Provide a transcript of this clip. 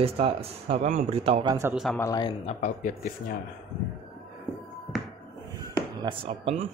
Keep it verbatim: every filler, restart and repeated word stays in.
Apa, memberitahukan satu sama lain apa objektifnya. Let's open.